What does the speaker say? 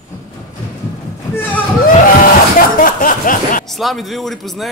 Slabi 2 uri pozneje.